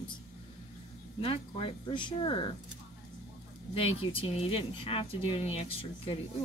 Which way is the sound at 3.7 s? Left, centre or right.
Left.